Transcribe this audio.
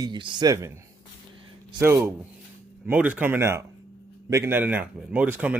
7. So, motor's coming out. Making that announcement. Motor's coming.